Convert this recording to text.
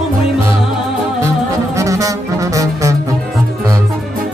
Muy mal.